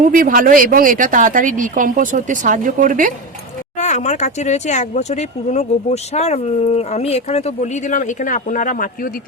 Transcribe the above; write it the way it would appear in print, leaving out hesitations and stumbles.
খুবই ভালো এবং এটা তাড়াতাড়ি ডিকম্পোজ হতে সাহায্য করবে। আমার কাছে রয়েছে এক বছরের পুরনো গোবর সার। আমি এখানে তো বলিয়ে দিলাম, এখানে আপনারা মাটিও দিতে।